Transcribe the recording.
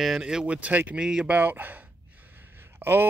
And it would take me about,